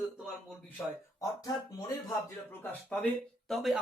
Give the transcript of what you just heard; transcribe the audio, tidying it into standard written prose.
তোমার মূল বিষয়, অর্থাৎ মনের ভাব যেটা প্রকাশ পাবে তবে।